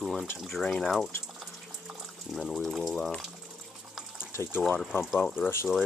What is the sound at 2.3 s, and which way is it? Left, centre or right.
Speech, centre.